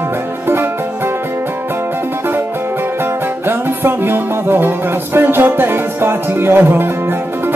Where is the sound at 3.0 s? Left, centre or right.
Right.